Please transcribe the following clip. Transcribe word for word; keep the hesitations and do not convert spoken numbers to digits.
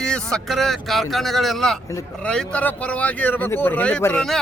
ಈ ಸಕ್ಕರೆ ಕಾರ್ಖಾನೆಗಳೆಲ್ಲ ರೈತರ ಪರವಾಗಿ ಇರಬೇಕು, ರೈತರನ್ನೇ.